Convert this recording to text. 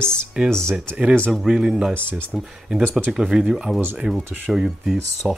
This is it. It is a really nice system. In this particular video, I was able to show you the software.